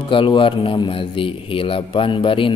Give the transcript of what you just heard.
Kaluarna madzi hilapan bari.